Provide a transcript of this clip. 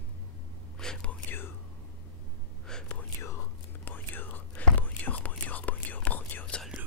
Bonjour. Bonjour, bonjour, bonjour, bonjour, bonjour, bonjour, salut.